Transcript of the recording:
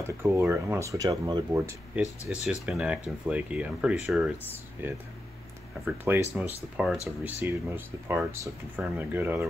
The cooler. I'm going to switch out the motherboard. It's just been acting flaky. I'm pretty sure it's it. I've replaced most of the parts. I've reseated most of the parts. I've confirmed they're good.